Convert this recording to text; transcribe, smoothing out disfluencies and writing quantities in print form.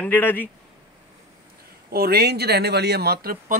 है जी। और रेंज रहने वाली है मात्र।